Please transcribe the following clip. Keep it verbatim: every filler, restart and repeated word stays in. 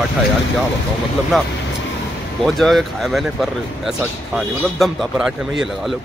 पराठा यार क्या बताऊँ, मतलब ना बहुत जगह खाया मैंने पर ऐसा था नहीं, मतलब दम था पराठे में, ये लगा लो।